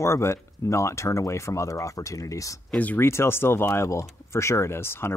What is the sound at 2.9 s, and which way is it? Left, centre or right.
Speech, left.